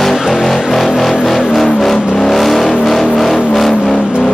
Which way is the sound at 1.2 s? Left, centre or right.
Centre.